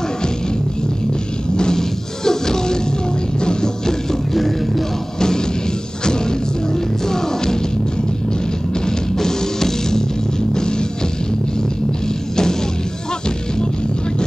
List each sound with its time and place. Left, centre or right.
1.6 s music: centre
6.0 s music: centre
8.8 s music: centre